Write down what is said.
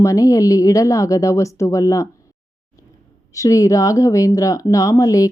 ಮನೆಯಲ್ಲಿ ಇಡಲಾಗದ ವಸ್ತುವಲ್ಲ. ಶ್ರೀ ರಾಘವೇಂದ್ರ ನಾಮಲೇಖ.